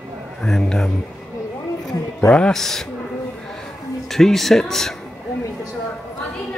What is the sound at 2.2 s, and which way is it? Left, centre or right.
Speech, centre.